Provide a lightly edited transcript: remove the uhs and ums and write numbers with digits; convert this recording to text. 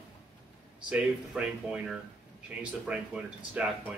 Save the frame pointer, change the frame pointer to the stack pointer.